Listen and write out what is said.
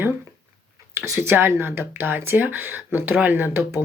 Соціальна адаптація, натуральна допомога.